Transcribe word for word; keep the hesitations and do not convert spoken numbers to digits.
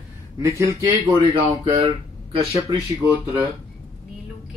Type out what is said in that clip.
Nikhil K Goregaonkar, Kashyap Rishi Gotra. Neelu.